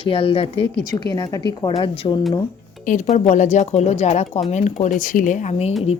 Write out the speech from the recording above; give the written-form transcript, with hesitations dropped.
শিয়ালদাতে কিছু কেনাকাটি করার জন্য। এরপর বলা যাক হলো যারা কমেন্ট করেছিলে আমি।